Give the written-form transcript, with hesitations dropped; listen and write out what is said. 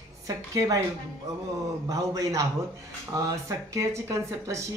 सख्खे भाऊ बहीण आहोत. सख्याची कन्सेप्ट अशी.